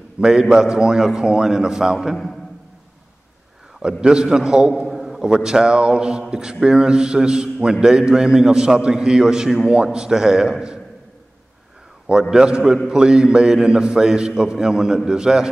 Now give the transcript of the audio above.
made by throwing a coin in a fountain, a distant hope of a child's experiences when daydreaming of something he or she wants to have, or a desperate plea made in the face of imminent disaster.